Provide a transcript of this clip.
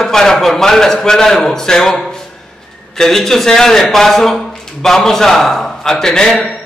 Para formar la escuela de boxeo, que dicho sea de paso, vamos a tener.